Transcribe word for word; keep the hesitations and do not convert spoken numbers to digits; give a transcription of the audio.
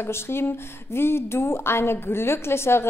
Geschrieben, wie du eine glücklichere